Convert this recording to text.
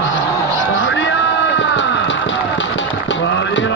تاڑیاں۔ واہ جی۔